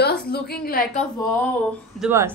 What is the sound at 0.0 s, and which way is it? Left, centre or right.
A woman's voice, left.